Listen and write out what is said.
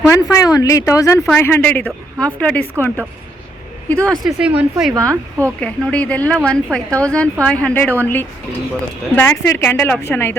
15 only, 1500 ಇದು after discount. ಇದು ಅಷ್ಟೇ, ಸೇಮ್ ಒನ್ ಫೈವಾ? ಓಕೆ, ನೋಡಿ, ಇದೆಲ್ಲ 15, 1500 only. ಹಿಂಗೆ ಬರುತ್ತೆ. Back side candle option ಇದು.